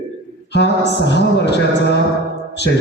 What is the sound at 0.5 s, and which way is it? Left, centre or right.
A man's voice, left.